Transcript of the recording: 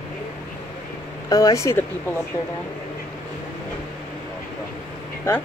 Oh, I see the people up there now. Huh?